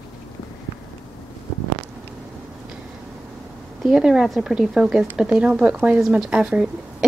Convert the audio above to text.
The other rats are pretty focused, but they don't put quite as much effort.